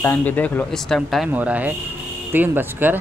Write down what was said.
Time भी देख लो, इस टाइम टाइम हो रहा है 3 बजकर।